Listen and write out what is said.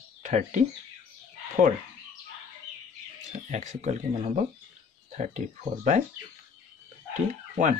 34। X equal কিমান হ'ব? 34 by 51।